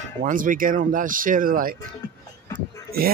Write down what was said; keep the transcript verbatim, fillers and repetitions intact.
Once we get on that shit, it's like, yeah.